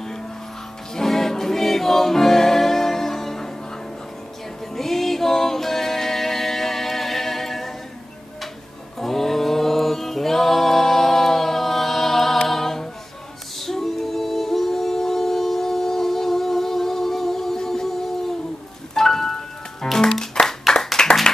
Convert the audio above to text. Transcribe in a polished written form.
Και πνίγομαι, και πνίγομαι κοντά σου.